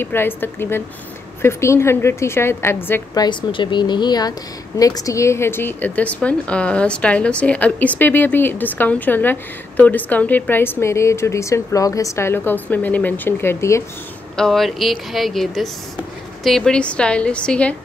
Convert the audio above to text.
Price तकरीबन 1500 थी शायद, एग्जैक्ट प्राइस मुझे भी नहीं याद। नेक्स्ट ये है जी this one Stylo से। अब इस पे भी अभी डिस्काउंट चल रहा है, तो डिस्काउंटेड प्राइस मेरे जो रिसेंट ब्लॉग है स्टाइलो का उसमें मैंने मेंशन कर दी है। और एक है ये दिस, तो ये बड़ी स्टाइलिश सी है।